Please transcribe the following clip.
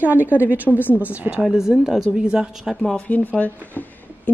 Mechaniker, der wird schon wissen, was es für Teile sind. Also wie gesagt, schreibt mal auf jeden Fall in